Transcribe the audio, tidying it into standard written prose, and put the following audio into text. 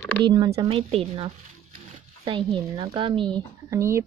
ดินมันจะไม่ติดเนาะ ใส่หินแล้วก็มีอันนี้